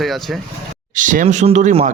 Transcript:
আছে। শ্যামসুন্দরী মা।